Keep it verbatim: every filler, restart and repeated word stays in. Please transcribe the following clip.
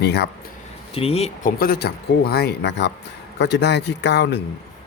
นี่ครับ ทีนี้ผมก็จะจับคู่ให้นะครับ ก็จะได้ที่ เก้าหนึ่ง